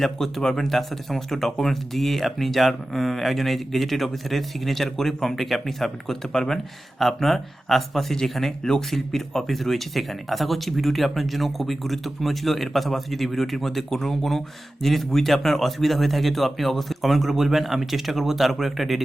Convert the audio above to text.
Up করতে পারবেন। তার সাথে সমস্ত ডকুমেন্টস দিয়ে আপনি যার একজন গেজেটেড অফিসারের সিগনেচার করে ফর্মটাকে আপনি সাবমিট করতে পারবেন আপনার আশপাশে যেখানে লোকশিল্পীর অফিস রয়েছে সেখানে। আশা করছি ভিডিওটি আপনার জন্য খুবই গুরুত্বপূর্ণ ছিল। এর পাশাপাশি যদি ভিডিওটির মধ্যে কোনো কোনো জিনিস বুঝতে আপনার অসুবিধা হয়ে থাকে, তো আপনি অবশ্যই কমেন্ট করে বলবেন, আমি চেষ্টা করব তার উপর একটা।